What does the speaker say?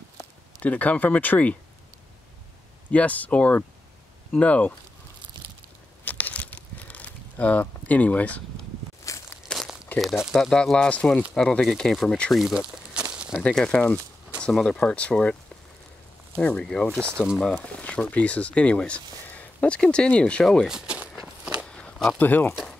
Did it come from a tree? Yes or no? Anyways. Okay, that last one, I don't think it came from a tree, but I think I found some other parts for it. There we go, just some short pieces. Anyways, let's continue, shall we? Up the hill.